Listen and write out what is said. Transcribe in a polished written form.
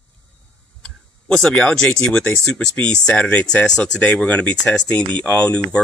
What's up, y'all? JT with a Super Speed Saturday test. So today we're going to be testing the all-new